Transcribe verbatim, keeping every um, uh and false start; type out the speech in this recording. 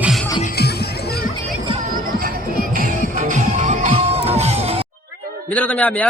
મિત્રો, તમે આ મેળા.